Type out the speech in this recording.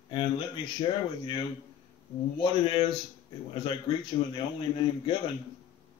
And let me share with you what it is as I greet you in the only name given.